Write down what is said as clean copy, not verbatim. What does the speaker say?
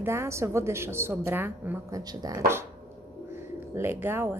Pedaço, eu vou deixar sobrar uma quantidade legal.